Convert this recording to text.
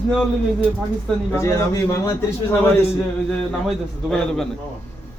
নেওয়ার লেগে এই যে পাকিস্তানি এই যে আমি বাংলা 30 পিস নামাইতেছি। ওই যে নামাইতেছে দোকানে দোকানে।